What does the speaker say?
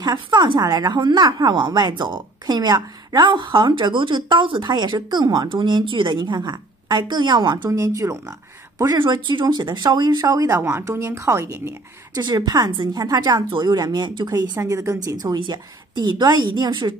看放下来，然后捺画往外走，看见没有？然后横折钩这个刀子它也是更往中间锯的，你看看，哎，更要往中间聚拢的，不是说居中写的稍微稍微的往中间靠一点点。这是盼字，你看它这样左右两边就可以相接的更紧凑一些，底端一定是。